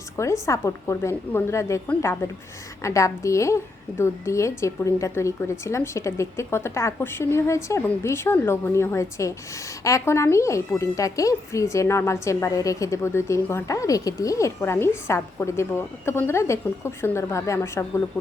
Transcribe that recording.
করে সাপোর্ট করবেন। বন্ধুরা দেখুন, ডাব দিয়ে দুধ দিয়ে যে পুডিংটা তৈরি করেছিলাম সেটা দেখতে কতটা আকর্ষণীয় হয়েছে এবং ভীষণ লোভনীয় হয়েছে। এখন আমি এই পুডিংটাকে ফ্রিজে নর্মাল চেম্বারে রেখে দেবো 2-3 ঘন্টা রেখে দিয়ে এরপর আমি সার্ভ করে দেব। তো বন্ধুরা দেখুন, খুব সুন্দরভাবে আমার সবগুলো।